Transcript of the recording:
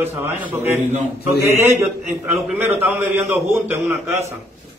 Esa vaina, porque ellos a lo primero estaban bebiendo juntos en una casa.